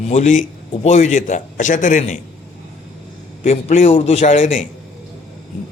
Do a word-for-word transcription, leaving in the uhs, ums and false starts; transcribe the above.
मुली उपविजेता. अशा तऱ्हेने पिंपळी उर्दू शाळेने.